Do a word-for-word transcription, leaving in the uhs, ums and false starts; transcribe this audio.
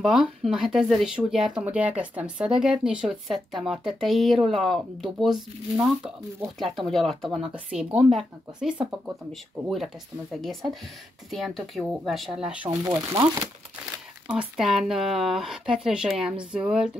Na hát ezzel is úgy jártam, hogy elkezdtem szedegetni, és ahogy szedtem a tetejéről a doboznak, ott láttam, hogy alatta vannak a szép gombák, akkor azt visszapakoltam, és akkor újra kezdtem az egészet. Tehát ilyen tök jó vásárlásom volt ma. Aztán uh, petrezselyem zöld.